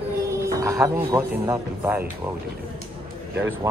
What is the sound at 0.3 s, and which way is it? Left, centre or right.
Speech, centre.